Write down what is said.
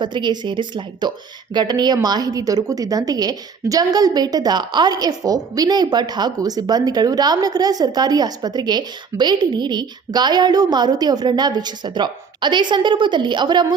ಆಸ್ಪತ್ರೆಗೆ ಸೇರಿಸಲಾಯಿತು. ಘಟನೆಯ ಮಾಹಿತಿ ದೊರಕುತ್ತಿದ್ದಂತೆಯೇ ಜಂಗಲ್ ಬೇಟದ ಆರ್ಎಫ್ಒ ವಿನಯ್ ಭಟ್ ಹಾಗೂ ಸಿಬ್ಬಂದಿಗಳು ರಾಮನಗರ ಸರ್ಕಾರಿ ಆಸ್ಪತ್ರೆಗೆ ಭೇಟಿ ನೀಡಿ ಗಾಯಾಳು ಮಾರುತಿ ಅವರನ್ನ ವೀಕ್ಷಿಸಿದ್ರು. ಅದೇ ಸಂದರ್ಭದಲ್ಲಿ ಅವರ